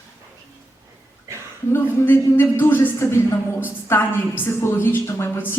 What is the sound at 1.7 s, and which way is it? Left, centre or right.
A man's voice, left.